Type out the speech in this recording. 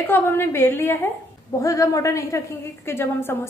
देखो अब हमने बेल लिया है, बहुत ज़्यादा मोटा नहीं रखेंगे क्योंकि जब हम समोसे